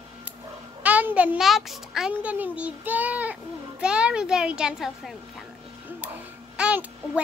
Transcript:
And the next, I'm gonna be very, very, very gentle for my family. And when